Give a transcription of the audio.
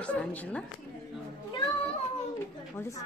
Angela? No. What is